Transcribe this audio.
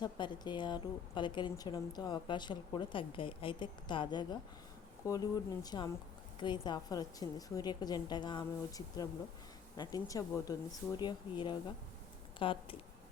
పరిచయాలు పలకరించడంతో అవకాశాలు కూడా తగ్గాయి. అయితే తాజాగా కోలీవుడ్ నుంచి ఆమెకు ఒక క్రేజీ ఆఫర్ వచ్చింది. సూర్యకు జంటగా ఆమె ఓ చిత్రంలో నటించబోతోంది. సూర్య హీరోగా కార్తీ.